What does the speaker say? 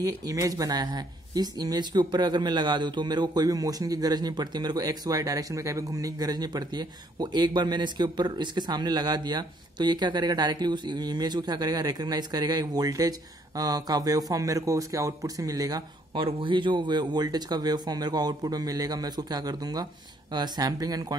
ये इमेज बनाया है, इस इमेज के ऊपर अगर मैं लगा दूँ तो मेरे को कोई भी मोशन की गरज नहीं पड़ती, मेरे को x Y direction में कहीं भी घूमने की गरज नहीं पड़ती है। वो एक बार मैंने इसके ऊपर इसके सामने लगा दिया तो ये क्या करेगा, डायरेक्टली उस इमेज को क्या करेगा, रिकॉग्नाइज करेगा। एक वोल्टेज का वेव फॉर्म मेरे को उसके आउटपुट से मिलेगा और वही जो वोल्टेज का वेव फॉर्म मेरे को आउटपुट में मिलेगा मैं उसको क्या कर दूंगा, सैम्पलिंग एंड।